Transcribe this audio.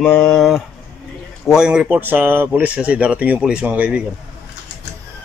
Makuha yung report sa pulis kasi darating yung pulis, mga kaibigan.